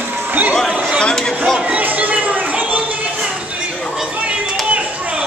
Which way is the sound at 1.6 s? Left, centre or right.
Right.